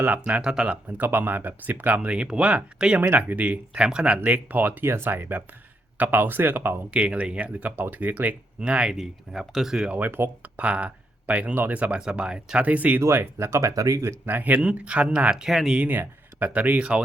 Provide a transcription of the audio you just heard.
ลับนะ ถ้าตลับมันก็ประมาณแบบ 10 กรัมอะไรอย่างงี้ผมว่าก็ยังไม่หนักอยู่ดี แถมขนาดเล็กพอที่จะใส่แบบ กระเป๋าเสื้อกระเป๋ากางเกงอะไรอย่างเงี้ยหรือกระเป๋าถือเล็กๆ ง่ายดีนะครับ ก็คือเอาไว้พกพาไปข้างนอกได้สบายๆ ชาร์จ Type C ด้วย แล้วก็แบตเตอรี่อึดนะ เห็นขนาดแค่นี้เนี่ย แบตเตอรี่เขา